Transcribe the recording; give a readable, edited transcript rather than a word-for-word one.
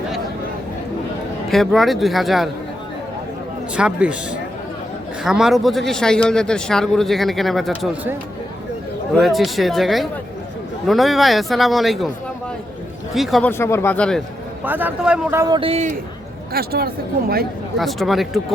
ফেব্রুয়ারি 2026। খামার উপযোগী শাহিওয়াল জাতের সারগুলো যেখানে কেনাবেচা চলছে রয়েছে সে জায়গায়। নুনবী ভাই, আসসালামু আলাইকুম। কি খবর সবর বাজারের? বাজার তো ভাই মোটামুটি, কাস্টমার আছে কম ভাই। কাস্টমার একটু।